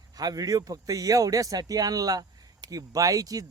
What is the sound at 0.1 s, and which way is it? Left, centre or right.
A man's voice, right.